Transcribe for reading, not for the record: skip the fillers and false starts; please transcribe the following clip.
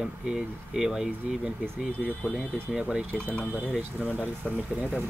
PMAYG beneficiary, इसमें जो खोलेंगे तो इसमें आपका रजिस्ट्रेशन नंबर है, रजिस्ट्रेशन नंबर डाल के सबमिट करेंगे तो।